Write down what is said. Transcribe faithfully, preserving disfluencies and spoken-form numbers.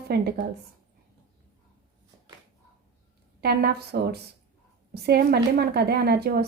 Pentacles, Ten of Swords. Same మళ్ళీ మనకు అదే ఎనర్జీ.